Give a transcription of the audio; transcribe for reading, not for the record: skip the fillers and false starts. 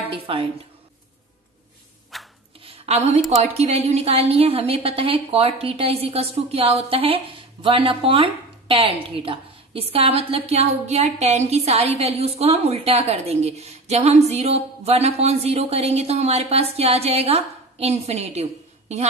Defined. अब हमें cot की वैल्यू निकालनी है। हमें पता है cot theta is equal to क्या होता है, 1 upon tan theta. इसका मतलब क्या हो गया, टेन की सारी वैल्यूज को हम उल्टा कर देंगे। जब हम 1 अपॉन 0 करेंगे तो हमारे पास क्या आ जाएगा, इन्फिनेटिव। यहाँ।